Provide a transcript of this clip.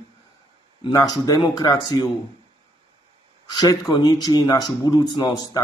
našu demokraciu, všetko ničí našu budúcnosť.